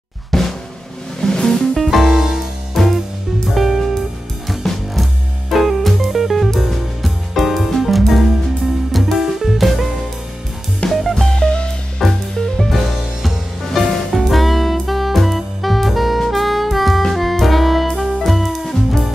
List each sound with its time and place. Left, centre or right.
0.3 s drum: centre
1.2 s music: centre
1.8 s music: centre
2.8 s music: centre
10.9 s music: centre
11.3 s music: left
12.0 s music: centre
14.2 s saxophone: centre
17.1 s music: centre